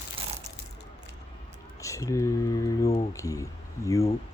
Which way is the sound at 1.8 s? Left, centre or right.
Centre.